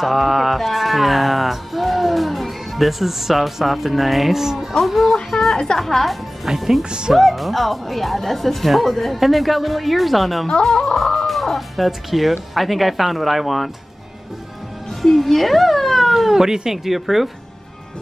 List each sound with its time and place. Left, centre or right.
0.0 s music: centre
4.4 s speech: centre
4.7 s speech: centre
5.3 s a sound: centre
5.8 s speech: centre
6.4 s speech: centre
6.8 s speech: right
7.2 s speech: centre
15.0 s a sound: centre
16.1 s cat: centre
16.3 s speech: centre
16.7 s speech: centre